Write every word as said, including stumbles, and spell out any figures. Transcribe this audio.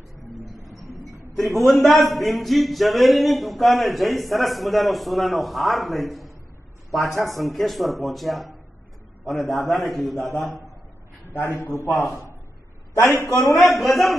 ત્રિભુવનદાસ ભીમજી ઝવેરીની દુકાને જઈ સરસ મજાનો સોનાનો હાર લઈ પાછા શંખેશ્વર પહોંચ્યા અને દાદાને કીધું, દાદા, તારી કૃપા, તારી કરુણા ગજબ.